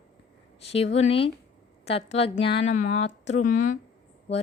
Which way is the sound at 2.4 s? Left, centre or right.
Left.